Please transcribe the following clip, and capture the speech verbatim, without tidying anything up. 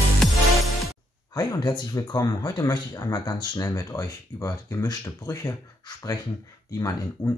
Hi und herzlich willkommen. Heute möchte ich einmal ganz schnell mit euch über gemischte Brüche sprechen, die man in